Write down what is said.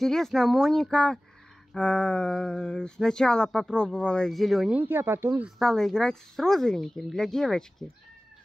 Интересно, Моника сначала попробовала зелененький, а потом стала играть с розовеньким для девочки.